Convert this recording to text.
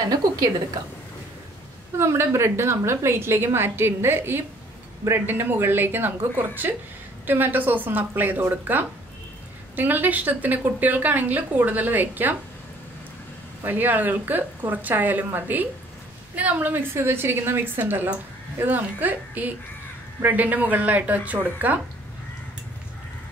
തന്നെ കുക്ക് ചെയ്തെടുക്കാം. അപ്പോൾ നമ്മുടെ ബ്രെഡ് നമ്മൾ പ്ലേറ്റിലേക്ക് മാറ്റിയിട്ടുണ്ട്. ഈ ബ്രെഡിന്റെ മുകളിലേക്ക് നമുക്ക് കുറച്ച് ടൊമാറ്റോ സോസ് ഒന്ന് അപ്ലൈ ചെയ്ത് കൊടുക്കാം. നിങ്ങളുടെ ഇഷ്ടത്തിന്, കുട്ടികൾക്കാണെങ്കിൽ കൂടുതൽ തേക്കാം, വലിയ ആളുകൾക്ക് കുറച്ചായാലും മതി. ഇനി നമ്മൾ മിക്സ് ചെയ്ത് വെച്ചിരിക്കുന്ന മിക്സ് ഉണ്ടല്ലോ, ഇത് നമുക്ക് ഈ ബ്രെഡിന്റെ മുകളിലായിട്ട് വെച്ച് കൊടുക്കാം.